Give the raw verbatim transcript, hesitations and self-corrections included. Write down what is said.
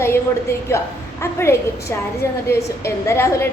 കയ്യും കൊടുത്തിരിക്കുക. അപ്പോഴേക്കും ഷാരി ചെന്നിട്ട് ചോദിച്ചു, എന്താ രാഹുലേട്ടാ?